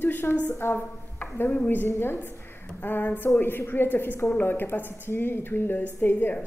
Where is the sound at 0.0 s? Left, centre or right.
Left.